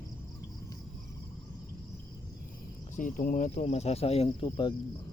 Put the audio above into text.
Kasi itong mga to, masasayang to pag.